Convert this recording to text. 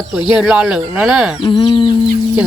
Tuam yawg los lawm no na. Ces